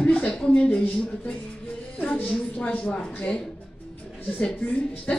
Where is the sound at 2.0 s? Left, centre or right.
Left.